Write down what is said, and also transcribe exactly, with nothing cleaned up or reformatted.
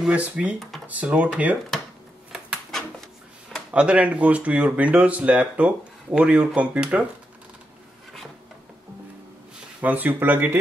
U S B slot here. Other end goes to your Windows laptop or your computer. Once you plug it in.